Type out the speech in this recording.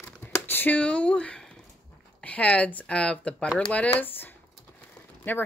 Two heads of the butter lettuce. Never